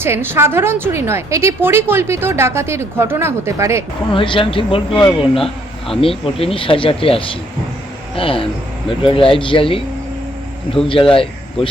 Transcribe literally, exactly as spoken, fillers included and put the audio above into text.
সাধারণ চুরি নয়, এটি পরিকল্পিত ডাকাতির ঘটনা হতে পারে। কখন হয়েছে আমি ঠিক বলতে পারবো না। আমি প্রতিদিন সাড়ে চারটে আসি, হ্যাঁ, ভেতরে লাইট জ্বালি, ধূপ জ্বালায়।